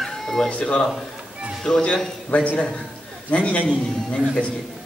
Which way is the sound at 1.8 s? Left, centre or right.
Left.